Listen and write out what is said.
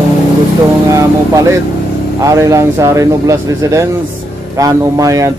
Gusto nga mo palit, ari lang sa Renoblas Residence, kan Umayan.